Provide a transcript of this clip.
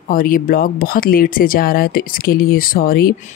और ये ब्लॉग बहुत लेट से जा रहा है तो इसके लिए सॉरी।